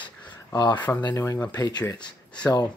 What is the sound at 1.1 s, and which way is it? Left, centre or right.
Speech, left.